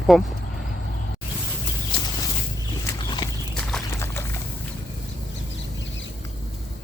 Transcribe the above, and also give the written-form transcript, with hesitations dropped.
ผม